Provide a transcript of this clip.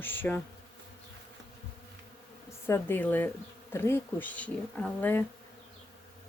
Що садили три кущі, але